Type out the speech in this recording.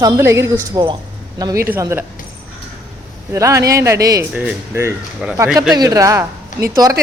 சந்தில் எகிரி குதிச்சுட்டு போவான் நம்ம வீட்டு சந்தில். இதெல்லாம் அநியாயம்டா டேய். டேய் டேய் வாடா. பக்கத்து வீடுடா, நீ துரத்தி.